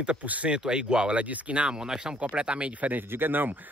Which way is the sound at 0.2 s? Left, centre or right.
Right.